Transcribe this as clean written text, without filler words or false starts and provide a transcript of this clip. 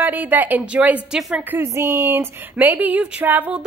That enjoys different cuisines. Maybe you've traveled